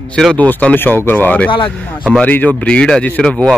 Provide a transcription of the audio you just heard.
सिर्फ दोस्तों शौक करवा रहे। वाला जी, माशाल्लाह। हमारी जो ब्रीड है जी, सिर्फ वो।